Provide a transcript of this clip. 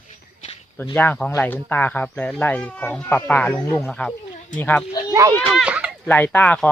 ต้นย่างของไหลคุณตาครับ และไหลของป้าป้าลุงลุงนะครับ นี่ครับ ไหลตาของ